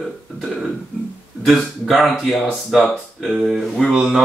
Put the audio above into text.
This guarantee us that we will